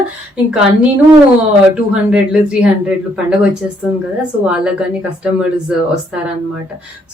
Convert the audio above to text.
ఇంకా అన్నీను 200 300 పండగ వచ్చేస్తుంది కదా, సో వాళ్ళకి కానీ కస్టమర్స్ వస్తారనమాట.